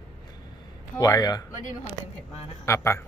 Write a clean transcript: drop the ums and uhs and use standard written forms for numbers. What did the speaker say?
ไหวเหรอ ไม่ได้มีความกินเผ็ดมากนะคะ อ่ะปะ